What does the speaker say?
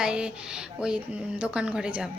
ওই দোকান ঘরে যাব।